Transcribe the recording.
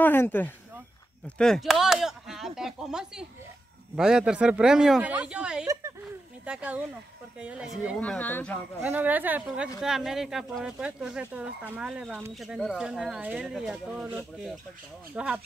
Gente. Usted. Yo. Ah, ve, ¿cómo así? Vaya, tercer premio. Yo ahí, mitad cada uno, porque yo le ayudé. Bueno, gracias al Progreso de América por haber puesto el reto de los tamales. Va, muchas bendiciones a él y a todos los que los